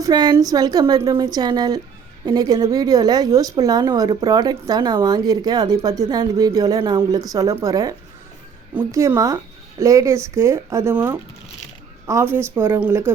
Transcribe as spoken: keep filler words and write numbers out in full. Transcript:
Friends, welcome back to my channel. இன்றைக்கி இந்த வீடியோவில் யூஸ்ஃபுல்லான ஒரு ப்ராடக்ட் தான் நான் வாங்கியிருக்கேன். அதை பற்றி தான் இந்த வீடியோவில் நான் உங்களுக்கு சொல்ல போகிறேன். முக்கியமாக லேடிஸ்க்கு, அதுவும் ஆஃபீஸ் போகிறவங்களுக்கு.